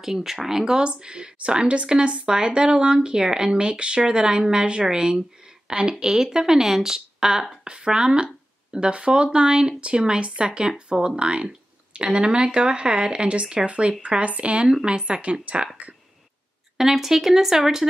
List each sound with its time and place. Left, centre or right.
0.0 s speech: centre; by 15.7 s right
16.7 s speech: centre